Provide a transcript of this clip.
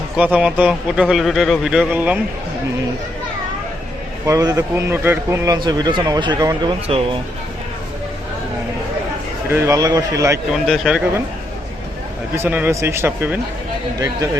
কথা মতো পটুয়াখালী রুটেরও ভিডিও করলাম। পরবর্তীতে কোন রুটের কোন লঞ্চের ভিডিও চান অবশ্যই কমেন্ট করবেন। সো ভিডিও যদি ভালো লাগে অবশ্যই লাইক কমেন্ট দিয়ে শেয়ার করবেন। আর পিছনে রয়েছে স্টাফ কেবিন।